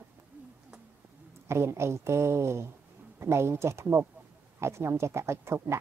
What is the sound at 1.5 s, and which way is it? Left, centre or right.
A woman's voice, right.